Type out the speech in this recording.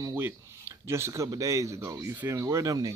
With just a couple days ago. You feel me? Where them niggas?